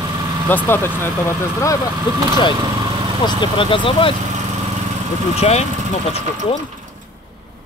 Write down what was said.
Достаточно этого тест-драйва. Выключайте. Можете прогазовать. Выключаем кнопочку ON.